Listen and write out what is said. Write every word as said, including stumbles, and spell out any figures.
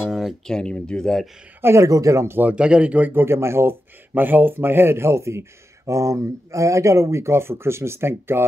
I can't even do that. I gotta go get unplugged. I gotta go, go get my health, my health, my head healthy. Um, I, I got a week off for Christmas, thank God.